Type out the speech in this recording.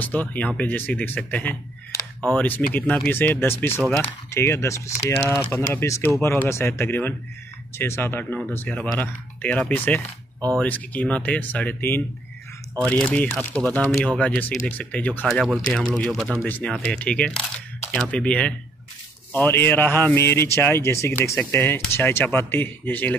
दोस्तों यहाँ पे जैसे देख सकते हैं। और इसमें कितना पीस है, 10 पीस होगा, ठीक है, 10 पीस या 15 पीस के ऊपर होगा शायद, तकरीबन 6 7 8 9 10 11 12 13 पीस है। और इसकी कीमत है 3.5। और ये भी आपको बादाम ही होगा, जैसे कि देख सकते हैं, जो खाजा बोलते हैं हम लोग, जो बादाम बेचने आते हैं, ठीक है, यहाँ पे भी है। और ये रहा मेरी चाय, जैसे कि देख सकते हैं चाय चपाती जैसे।